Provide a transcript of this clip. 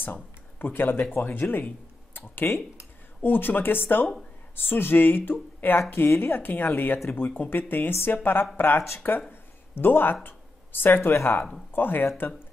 Porque ela decorre de lei, ok? Última questão, sujeito é aquele a quem a lei atribui competência para a prática do ato. Certo ou errado? Correta.